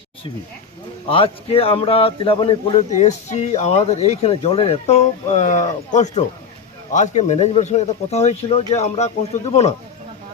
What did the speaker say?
আজকে আমরা তিলাবনী কলেজে এসেছি। আমাদের এইখানে জলের এত কষ্ট। আজকে ম্যানেজমেন্টের সঙ্গে এত কথা হয়েছিল যে আমরা কষ্ট দেবো না।